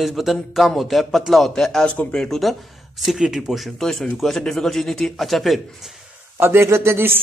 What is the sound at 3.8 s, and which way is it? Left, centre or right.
Speech, centre.